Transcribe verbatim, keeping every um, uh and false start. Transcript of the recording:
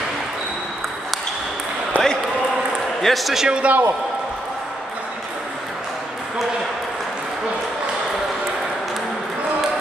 Ej, jeszcze się udało.